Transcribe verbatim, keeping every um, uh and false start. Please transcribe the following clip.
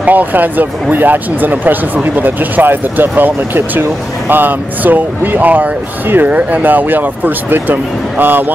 All kinds of reactions and impressions from people that just tried the Development Kit two. Um, so we are here, and uh, we have our first victim. Uh,